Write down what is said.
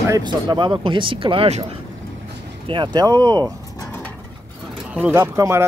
Aí, pessoal, trabalhava com reciclagem, ó. Tem até um lugar pro camarada.